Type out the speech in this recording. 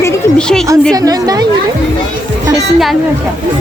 Dedi ki bir şey indirdim. Sen önden yürü. Sesin gelmiyor ki.